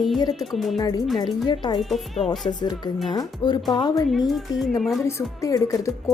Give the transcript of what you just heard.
நெய்யறதுக்கு முன்னாடி நிறைய type of process இருக்குங்க. ஒரு பாவை நீட்டி இந்த மாதிரி சுற்றி எடுக்கிறதுக்கு.